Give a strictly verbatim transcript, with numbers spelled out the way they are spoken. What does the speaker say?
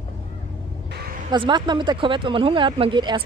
Was macht man mit der Corvette, wenn man Hunger hat? Man geht erst